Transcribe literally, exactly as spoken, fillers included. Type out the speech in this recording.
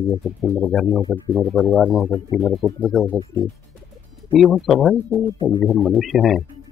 हो सकती है, मेरे घर में हो सकती है, मेरे परिवार में हो सकती है, मेरे पुत्र से हो सकती है। तो ये बहुत स्वाभाविक है। यदि हम मनुष्य हैं।